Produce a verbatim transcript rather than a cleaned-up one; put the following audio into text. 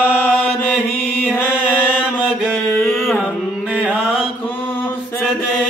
नहीं है मगर हमने आँखों से।